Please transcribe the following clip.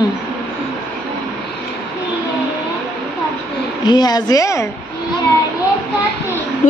He has a.